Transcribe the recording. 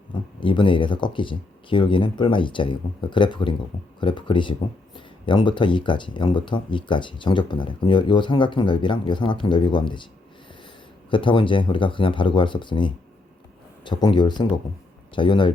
2분의 1에서 꺾이지. 기울기는 뿔마 2짜리고 그래프 그린 거고, 그래프 그리시고 0부터 2까지, 0부터 2까지 정적분할해. 그럼 요 삼각형 넓이랑 요 삼각형 넓이 구하면 되지. 그렇다고 이제 우리가 그냥 바로 구할 수 없으니 적분기호를 쓴 거고. 자, 요 넓이.